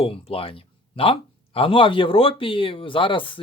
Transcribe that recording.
Плані. Да? А ну а в Європі зараз.